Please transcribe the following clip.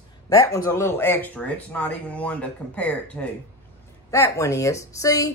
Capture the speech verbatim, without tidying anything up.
That one's a little extra. It's not even one to compare it to. That one is. See?